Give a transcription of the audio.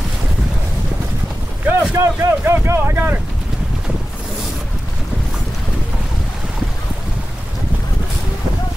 Go, go, go, go, go. I got her.